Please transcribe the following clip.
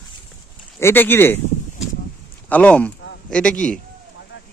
এইটা কি রে আলম, এটা কি?